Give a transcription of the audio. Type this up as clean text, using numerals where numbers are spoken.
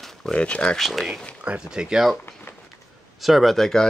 which actually I have to take out. Sorry about that, guys.